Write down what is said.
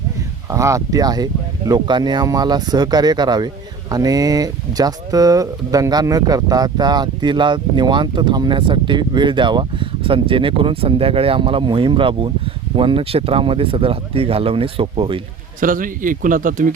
हा हत्ती आहे. लोकांनी आम्हाला सहकार्य करावे आणि जास्त दंगा न करता त्या हत्तीला निवांत थांबण्यासाठी वेळ द्यावा, जेणेकरून संध्याकाळी आम्हाला मोहीम राबवून वनक्षेत्रामध्ये सदर हत्ती घालवणे सोपं होईल. सर, अजून एकूण आता तुम्ही